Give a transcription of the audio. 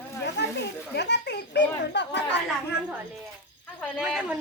เดี๋ยวก็ติด เดี๋ยวก็ติดปิ้นเหมือนบอกว่า ถอยหลังห้ามถอยแรง ห้ามถอยแรง